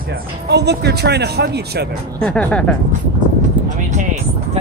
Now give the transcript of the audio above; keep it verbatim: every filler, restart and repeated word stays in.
Yeah. Oh, look, they're trying to hug each other. I mean, hey.